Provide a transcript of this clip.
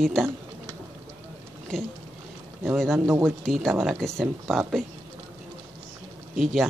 Okay. Le voy dando vueltita para que se empape y ya.